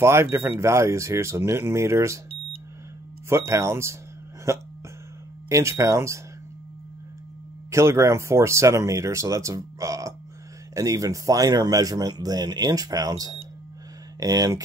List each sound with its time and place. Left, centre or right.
0.0 s speech: centre
3.3 s speech: centre
7.7 s speech: centre